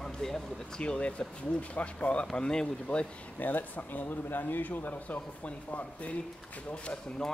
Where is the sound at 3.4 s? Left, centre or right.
Left.